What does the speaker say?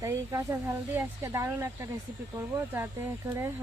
তাই এই কাঁচা ঝাল দিয়ে আজকে দারুণ একটা রেসিপি করব, যাতে করে।